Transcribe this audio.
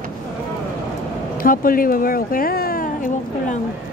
Hopefully we were okay. Ah, ewan ko lang.